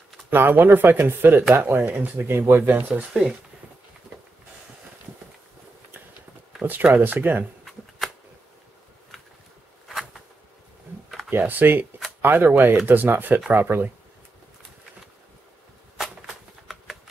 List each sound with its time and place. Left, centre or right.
0.3 s speech: right
3.1 s speech: centre
6.6 s speech: right
9.8 s a sound: centre
11.4 s speech: right
16.3 s a sound: centre